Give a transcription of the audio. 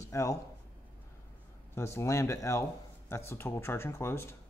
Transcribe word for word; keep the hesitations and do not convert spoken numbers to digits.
L. So that's lambda L. That's the total charge enclosed.